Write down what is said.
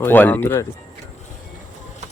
Quality.